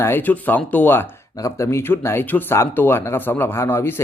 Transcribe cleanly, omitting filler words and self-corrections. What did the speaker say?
ไหนชุด 2 ตัวนะครับจะมีชุดไหนชุด 3 ตัวนะครับสำหรับฮานอยพิเศ